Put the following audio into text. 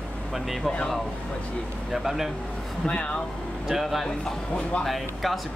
วันนี้พวกเรา ปวดฉี่ เดี๋ยวแป๊บนึง ไม่เอา เจอกันใน 90